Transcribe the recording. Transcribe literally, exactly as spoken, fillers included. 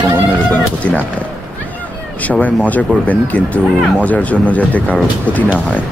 অন্যের কোনো ক্ষতি না হয়। সবাই মজা করবেন, কিন্তু মজার জন্য যাতে কারো ক্ষতি না হয়।